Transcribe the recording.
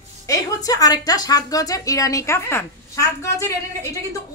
এই হচ্ছে আরেকটা 7 গজের ইরানি কাফতান। 7 গজের ইরানি, এটা কিন্তু।